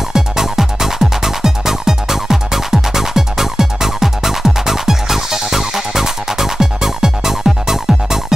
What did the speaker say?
(no speech)